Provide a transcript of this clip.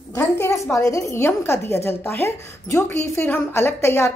धनतेरस वाले दिन यम का दिया जलता है, जो कि फिर हम अलग तैयार।